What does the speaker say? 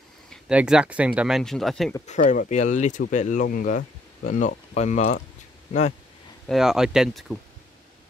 The exact same dimensions. I think the Pro might be a little bit longer, but not by much. No, they are identical.